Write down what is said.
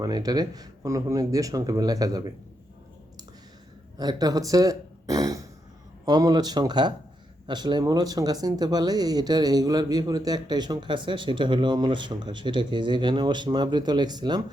মানে এটারে পৌনঃপুনিক দিয়ে সংক্ষেপে লেখা যাবে। আরেকটা হচ্ছে অমূলদ সংখ্যা। আসলে মূলদ সংখ্যা চিনতে পারলে এইগুলোর বিপরীতে একটাই সংখ্যা আছে, সেটা হলো অমূলদ সংখ্যা। সেটাকে যেখানে অসীমাবৃত লিখছিলাম।